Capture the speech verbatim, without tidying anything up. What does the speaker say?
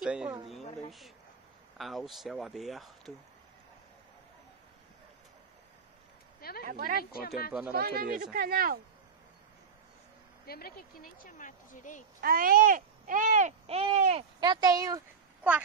Montanhas lindas, ao céu aberto. Lembra Agora, contemplando a qual o nome do natureza. canal? Lembra que aqui nem tinha mato direito? Aê! Ê, ê, eu tenho quatro.